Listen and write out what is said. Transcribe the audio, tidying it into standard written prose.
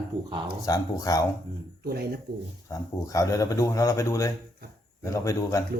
ปู่ขาว ศาลปู่ขาว ตัวอะไรนะปู่ ศาลปู่ขาวเดี๋ยวเราไปดูเลย ครับ เดี๋ยวเราไปดูกัน